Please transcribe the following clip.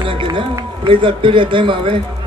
ခင်ဗျာ။ ပရိသတ်တွေ့တဲ့အတိုင်းပါပဲ။